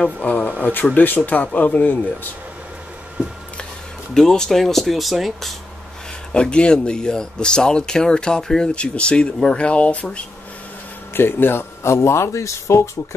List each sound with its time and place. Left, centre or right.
0.5 s a sound: left
0.9 s speech: left
4.1 s speech: centre
6.3 s speech: centre
11.1 s speech: left